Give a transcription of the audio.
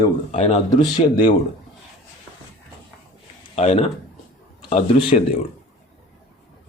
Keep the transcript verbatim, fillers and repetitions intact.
దేవుడు. ఆయన అదృశ్య దేవుడు. ఆయన అదృశ్య దేవుడు.